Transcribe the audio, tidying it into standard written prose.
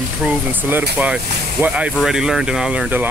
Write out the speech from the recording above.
Improve and solidify what I've already learned, and I learned a lot.